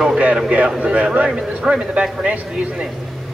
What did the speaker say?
Talk to Adam Gowans about that. There's room in the back for an esky, isn't there?